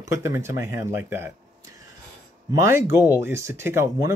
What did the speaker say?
Put them into my hand like that. My goal is to take out one of